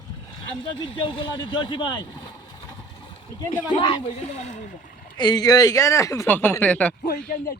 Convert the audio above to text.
আমরা কিন্তু গলাটি ধরছি ভাই। এখানে পানি হইব, এখানে পানি হইব। এইখানে। ওইখানে।